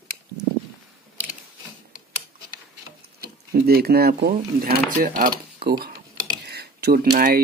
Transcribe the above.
देखना है आपको ध्यान से, आपको चोट ना आए।